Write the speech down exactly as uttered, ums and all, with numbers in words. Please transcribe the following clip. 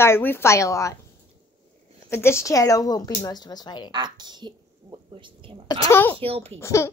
Sorry, we fight a lot. But this channel won't be most of us fighting. I kill. Where's the camera? I kill people.